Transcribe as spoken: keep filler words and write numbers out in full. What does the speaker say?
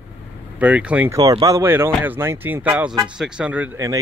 Very clean car. By the way, it only has nineteen thousand six hundred eight.